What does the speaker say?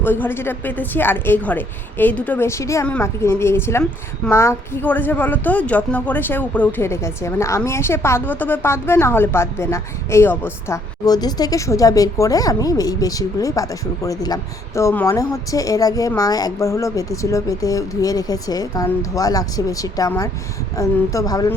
ওই ঘরে যেটা পেতেছি আর এই ঘরে, এই দুটো বেডশিটই আমি মাকে কিনে দিয়ে গেছিলাম। মা কী করেছে বলো তো, যত্ন করে সে উপরে উঠিয়ে রেখেছে, মানে আমি এসে পাতবো তবে পাতবে, না হলে পাতবে না, এই অবস্থা। গোদরেজ থেকে সোজা বের করে আমি এই বেডশিটগুলোই পাতা শুরু করে দিলাম। তো মনে হচ্ছে এর আগে মা একবার হলেও পেতেছিল, পেতে ধুয়ে রেখেছে, কারণ ধোয়া লাগছে বেডশিটটা আমার। তো ভাবলাম।